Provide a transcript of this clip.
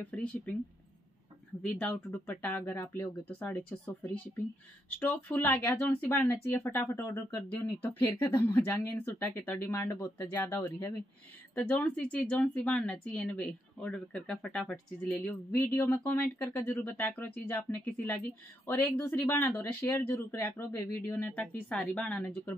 Free shipping. Without दुपट्टा अगर आप लोगे तो 650 free shipping. Stock full आ गया, जोन सी बाहना चाहिए फटाफट ऑर्डर कर दियो, नहीं तो फिर खत्म हो जाएंगे। इन सूटा की तो डिमांड बहुत ज्यादा हो रही है भाई। तो जोन सी चीज जोन सी बाहना चाहिए ना भाई, ऑर्डर करके फटाफट चीज ले लियो। वीडियो में कमेंट करके जरूर बताया करो चीज आपने किसी लागी, और एक दूसरी बाणा दोरे शेयर जरूर करया करो बे वीडियो ने, ताकि सारी बाणा ने जो।